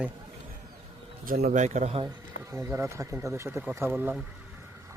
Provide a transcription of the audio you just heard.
জন্য ব্যয় করা হয়। এখানে যারা থাকেন তাদের সাথে কথা বললাম।